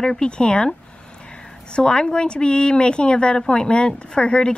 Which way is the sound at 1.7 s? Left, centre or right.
Left.